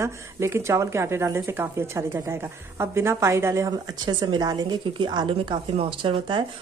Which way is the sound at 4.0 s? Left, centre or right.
Right.